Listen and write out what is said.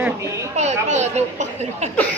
เปิดเปิดลูกเปิด